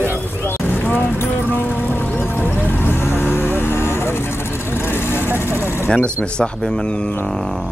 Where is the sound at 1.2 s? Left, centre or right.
Left.